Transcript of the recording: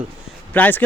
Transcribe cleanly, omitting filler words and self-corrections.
Price.